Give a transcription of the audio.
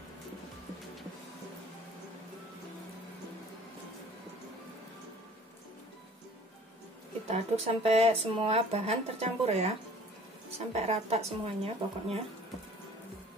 Kita aduk sampai semua bahan tercampur ya, sampai rata semuanya pokoknya.